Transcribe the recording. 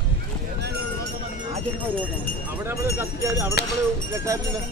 അവിടെ നമ്മൾ കത്തിക്കാൻ, അവിടെ നമ്മൾ കെട്ടാറില്ല.